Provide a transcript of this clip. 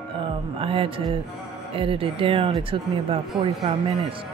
I had to edit it down. It took me about 45 minutes.